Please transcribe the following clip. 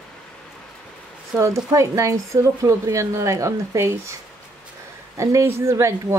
So they're quite nice, they look lovely on the leg, on the feet. And these are the red ones.